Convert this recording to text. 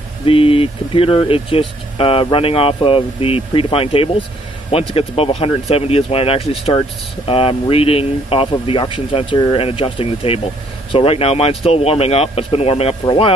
The computer is just running off of the predefined tables. Once it gets above 170 is when it actually starts reading off of the oxygen sensor and adjusting the table. So right now mine's still warming up, but it's been warming up for a while.